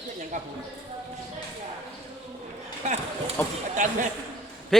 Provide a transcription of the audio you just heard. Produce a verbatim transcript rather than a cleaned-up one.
ยังครับผม อาจารย์แม่ เพล